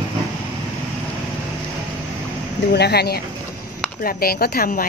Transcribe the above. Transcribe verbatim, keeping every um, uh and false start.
ดูนะคะเนี่ย กุหลาบแดงก็ทำไว้